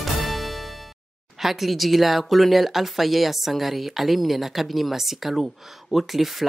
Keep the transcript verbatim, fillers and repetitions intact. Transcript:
Hakili jigila, Colonel Alpha Yaya Sangare, ale minɛna kabini masikalo o tile fila.